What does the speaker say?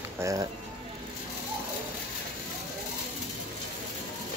Kaya.